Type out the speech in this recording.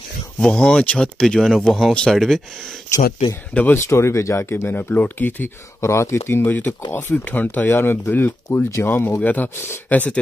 वहाँ छत पे जो है ना, वहाँ उस साइड पे छत पे डबल स्टोरी पे जाके मैंने अपलोड की थी। रात के 3 बजे तक काफ़ी ठंड था यार, मैं बिल्कुल जाम हो गया था ऐसे।